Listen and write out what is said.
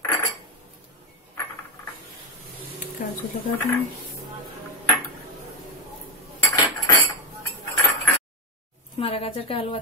काजू लगा देंगे। हमारा गाजर का हलवा।